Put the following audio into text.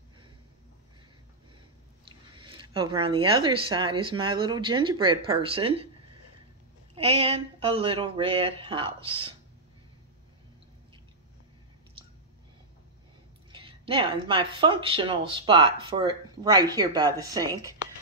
Over on the other side is my little gingerbread person and a little red house. Now, in my functional spot for right here by the sink,